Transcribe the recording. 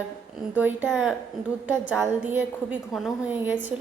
দইটা, দুধটা জাল দিয়ে খুবই ঘন হয়ে গেছিল।